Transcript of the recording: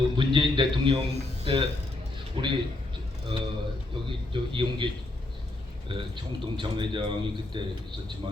문재인 대통령 때 우리 여기 이용기 총동창회장이 그때 있었지만.